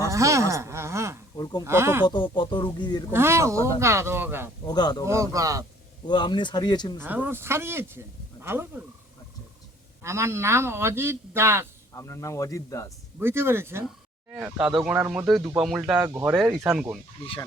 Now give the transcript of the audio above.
হ্যাঁ হ্যাঁ হ্যাঁ হ্যাঁ। ওরকম কত কত কত রুগী এরকম হ্যাঁ, ও গাদ, ও গাদ। অগাধ। ও গাদ। ও আপনি সারিয়েছেন? হ্যাঁ, ও সারিয়েছে ভালো করে। আচ্ছা আচ্ছা। আমার নাম অজিত দাস। আপনার নাম অজিত দাস। বুঝতে পেরেছেন? কাদোকোনার মধ্যে ওই দুপামুলটা ঘরের ঈশান কোণ। ঈশান।